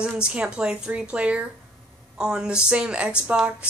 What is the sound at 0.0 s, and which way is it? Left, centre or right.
Speech, centre.